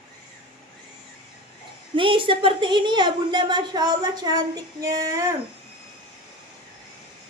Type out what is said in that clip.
Nih seperti ini ya Bunda, Masya Allah cantiknya.